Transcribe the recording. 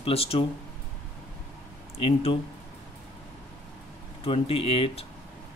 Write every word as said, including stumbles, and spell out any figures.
Plus two into twenty eight.